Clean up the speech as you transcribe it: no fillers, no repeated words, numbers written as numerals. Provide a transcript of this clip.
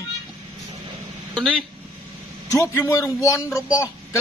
នេះជួបជាមួយរង្វាន់របស់។